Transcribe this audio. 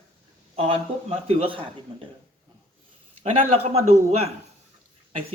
On ปุ๊บมาฟิวส์ก็ขาดอีกเหมือนเดิม เพราะนั้นเราก็มาดูว่า